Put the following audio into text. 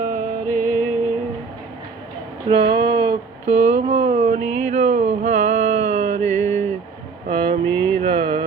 রক্তমণির হারে আমি।